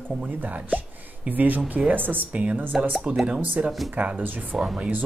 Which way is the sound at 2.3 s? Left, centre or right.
Right.